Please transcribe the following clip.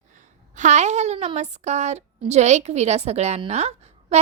हाय, hello, नमस्कार, जय एकविरा सगळ्यांना.